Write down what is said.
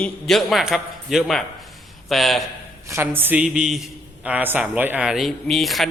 เยอะมากครับ เยอะมาก แต่คัน CB R 300R นี้มีคัน